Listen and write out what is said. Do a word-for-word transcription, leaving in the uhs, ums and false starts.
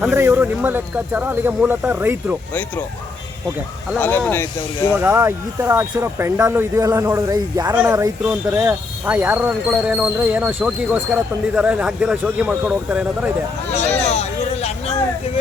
ಅಂದ್ರೆ ಇವರು ನಿಮ್ಮ ಲೆಕ್ಕಾಚಾರ ಅಲ್ಲಿಗೆ ಮೂಲತಃ ರೈತರು. ರೈತರು. ಓಕೆ, ಅಲ್ಲ. ಆಲೆ ಮನೆ ಐತೆ ಅವ್ರಿಗೆ. ಇವಾಗ ಈ ತರ ಹಾಕ್ಸಿರೋ ಪೆಂಡಾಲು ಇದು ಎಲ್ಲ ನೋಡಿದ್ರೆ ಈಗ ಯಾರನ್ನ ರೈತರು ಅಂತಾರೆ, ಆ ಯಾರು ಅನ್ಕೊಳ್ಳೋರು ಏನು ಅಂದ್ರೆ ಏನೋ ಶೋಕಿಗೋಸ್ಕರ ತಂದಿದ್ದಾರೆ, ಹಾಕ್ದಿರೋ ಶೋಕಿ ಮಾಡ್ಕೊಂಡು ಹೋಗ್ತಾರೆ ಅನ್ನೋ ಥರ ಇದೆ. ಇವರಲ್ಲಿ ಅನ್ನ ಉಣ್ತೀವಿ.